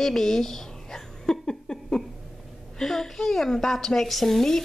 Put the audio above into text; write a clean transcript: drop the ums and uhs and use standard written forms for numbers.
Maybe. Okay, I'm about to make some meat.